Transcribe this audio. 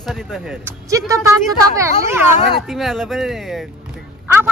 चित्त तान्छ तपाईँहरूले। तिमीहरूलाई पनि।